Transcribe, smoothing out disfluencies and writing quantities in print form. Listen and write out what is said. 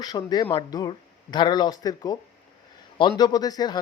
সন্দেহে মারধর, ধারালো অস্ত্রের কোপ। অন্ধ্রপ্রদেশের।